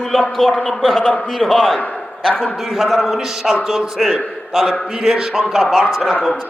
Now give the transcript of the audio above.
2,98,000 পীর হয়, এখন 2019 সাল চলছে, তাহলে পীরের সংখ্যা বাড়ছে না কমছে?